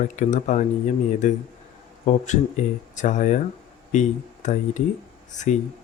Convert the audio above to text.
കുറയ്ക്കുന്ന പാനീയം ഏത്? ഓപ്ഷൻ എ ചായ, ബി തൈര്, സി.